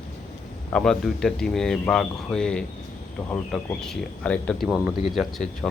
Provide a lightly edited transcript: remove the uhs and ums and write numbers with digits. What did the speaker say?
আমরা দুইটা টিমে ভাগ হয়ে টহলটা করছি, আরেকটা টিম অন্যদিকে যাচ্ছে।